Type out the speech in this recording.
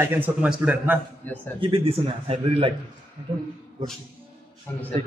I can show to my student, na? Yes, sir. Keep it this one. I really like it. Okay? Good. Thank you, sir.